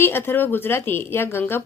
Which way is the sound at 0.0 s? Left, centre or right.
Left.